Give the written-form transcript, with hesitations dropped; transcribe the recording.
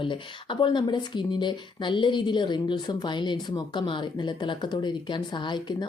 അല്ലേ? അപ്പോൾ നമ്മുടെ സ്കിന്നിലെ നല്ല രീതിയിൽ റിങ്കിൾസും ഫൈൻ ലൈൻസും ഒക്കെ മാറി നല്ല തിളക്കത്തോടെ ഇരിക്കാൻ സഹായിക്കുന്ന